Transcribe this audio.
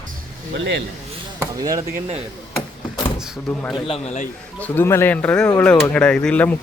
வெள்ளை இல்லை. அப்போ இந்த இடத்துக்கு என்ன? சுதுமலை. வெள்ளமலை. சுதுமலைன்றது இவ்வளோ எங்கட இது இல்லை.